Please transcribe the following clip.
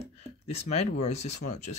this made, whereas this one it just